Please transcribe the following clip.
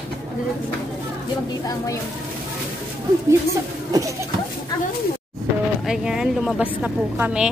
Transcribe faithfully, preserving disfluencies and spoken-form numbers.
Hindi makita ang mayong. So, ayan, lumabas na po kami.